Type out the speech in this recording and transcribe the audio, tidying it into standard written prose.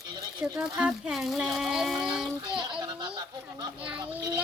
สุขภาพแข็งแรง